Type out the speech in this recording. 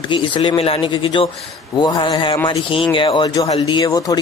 इसलिए मिलानी क्योंकि जो वो है हमारी हींग है और जो हल्दी है वो थोड़ी।